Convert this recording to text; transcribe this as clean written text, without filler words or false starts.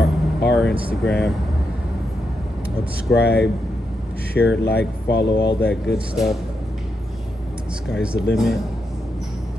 Our Instagram. Subscribe, share, like, follow, all that good stuff. Sky's the limit.